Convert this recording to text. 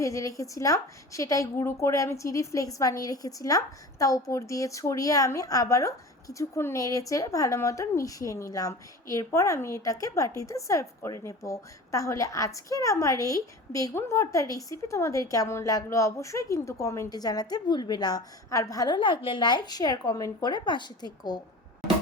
ভেজে রেখেছিলাম, সেটাই গুঁড়ো করে আমি চিলি ফ্লেক্স বানিয়ে রেখেছিলাম, তা ওপর দিয়ে ছড়িয়ে আমি আবারও কিছুক্ষণ নেড়ে চেড়ে ভালো মতন মিশিয়ে নিলাম। এরপর আমি এটাকে বাটিতে সার্ভ করে নেব। তাহলে আজকের আমার এই বেগুন ভর্তার রেসিপি তোমাদের কেমন লাগলো অবশ্যই কিন্তু কমেন্টে জানাতে ভুলবে না। আর ভালো লাগলে like, share, comment করে পাশে থেকো।